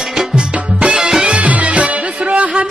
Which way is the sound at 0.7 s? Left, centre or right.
Right.